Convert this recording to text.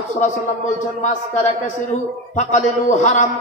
সাল্লাল্লাহু আলাইহি বলছেন, মাসকারা কাসিরু ফাকালিলু হারাম।